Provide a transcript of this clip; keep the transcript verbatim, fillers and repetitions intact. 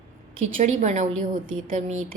खिचडी बनवली होती. तर मी इथे.